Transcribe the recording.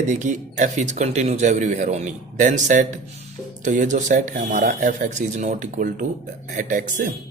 देखिए f is continuous everywhere on E, then set, तो ये जो सेट है हमारा f x is not equal to at x।